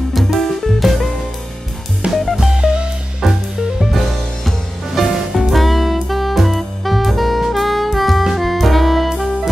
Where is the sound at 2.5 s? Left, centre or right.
Right.